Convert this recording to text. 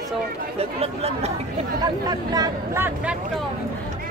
So, vlog, vlog, vlog. Vlog, vlog, vlog, vlog.com.